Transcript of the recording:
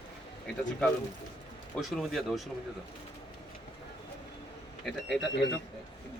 এটা হচ্ছে কালো। ওই শোরুমে দিয়ে দাও, ওই শোরুমে দিয়ে দাও। এটা এটা এটা।